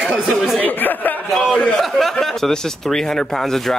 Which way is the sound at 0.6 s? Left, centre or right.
Left.